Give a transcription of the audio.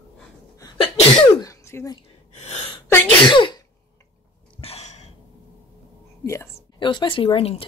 Excuse me. Yes. It was supposed to be raining today.